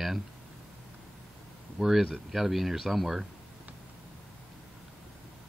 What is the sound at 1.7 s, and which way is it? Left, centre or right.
Speech, centre.